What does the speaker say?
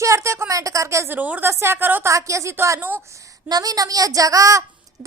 شیئر تے کمنٹ کر کے ضرور دسیا کرو، تاں کہ اسیں تہانوں نویں نویاں جگہ۔